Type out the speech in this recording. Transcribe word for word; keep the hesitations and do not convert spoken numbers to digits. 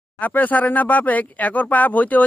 বাপে সারে না বাপে, একর পাপ হইতে।